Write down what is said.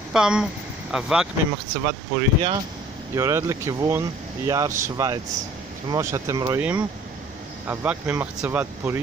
פעם אבק ממחצבת פוריה יורד לכיוון יער שווייץ. כמו שאתם רואים, אבק ממחצבת פוריה.